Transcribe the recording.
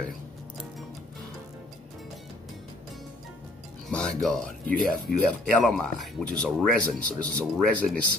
My God, you have Elemi, which is a resin. So this is a resinous